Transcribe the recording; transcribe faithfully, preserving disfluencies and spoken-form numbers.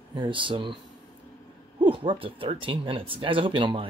Here's some... Whew, we're up to thirteen minutes. Guys, I hope you don't mind.